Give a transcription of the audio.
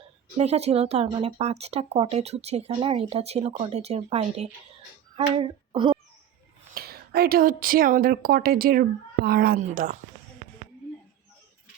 লেখা ছিল, তার মানে 5টা কটেজ হচ্ছে এখানে, আর এটা ছিল কটেজের বাইরে। আর এটা হচ্ছে আমাদের কটেজের বারান্দা।